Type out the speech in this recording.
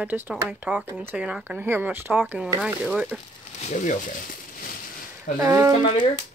I just don't like talking, so you're not going to hear much talking when I do it. You'll be okay. Did these come out of here?